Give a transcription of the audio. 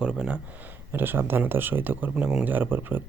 করবে না। এটা সাবধানতার সহিত করবেন এবং যার উপর প্রয়োগ।